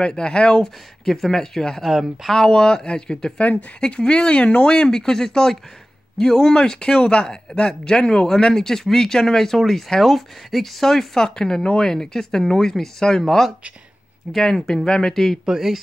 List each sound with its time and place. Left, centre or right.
0.0 s speech: centre
1.9 s speech: centre
2.3 s speech: centre
15.4 s speech: centre